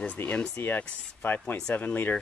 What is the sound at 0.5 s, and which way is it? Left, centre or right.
Speech, left.